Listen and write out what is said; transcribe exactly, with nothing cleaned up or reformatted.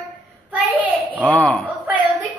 Pai, Ah. eu, pai, eu dei.